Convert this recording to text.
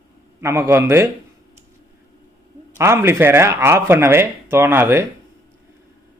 நமக்கு வந்து ஆம்பிளிஃபையரை ஆஃப் பண்ணவே தோணாது.